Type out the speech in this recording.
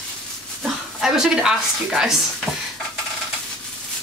I wish I could ask you guys.